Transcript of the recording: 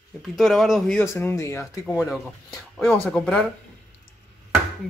Me pintó grabar dos videos en un día, estoy como loco. Hoy vamos a comprar un